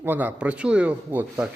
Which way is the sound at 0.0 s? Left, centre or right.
Right.